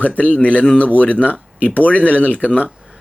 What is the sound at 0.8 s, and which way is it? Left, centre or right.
Speech, left.